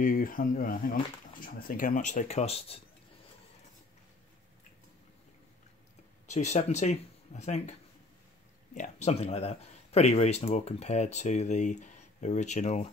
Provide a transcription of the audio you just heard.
200, hang on, I'm trying to think how much they cost. 270, I think. Yeah, something like that. Pretty reasonable compared to the original.